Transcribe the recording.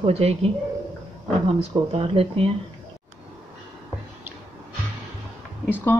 हो जाएगी। अब हम इसको उतार लेते हैं। इसको।